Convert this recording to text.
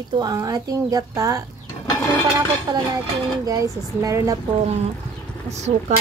Ito ang ating gata. Yung panakot pala natin guys is meron na pong asukal.